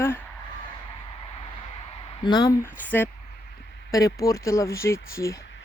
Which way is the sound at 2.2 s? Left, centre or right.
Centre.